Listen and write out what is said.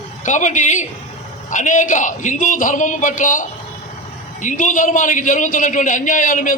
కాబట్టి అనేక హిందూ ధర్మము పట్ల, హిందూ ధర్మానికి జరుగుతున్నటువంటి అన్యాయాల మీద.